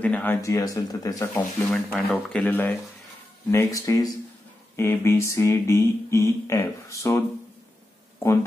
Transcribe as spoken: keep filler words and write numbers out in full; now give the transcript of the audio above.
हा जी असेल तर त्याचा complement find out केलेला आहे. Next is A B C D E F. So कोणत्या?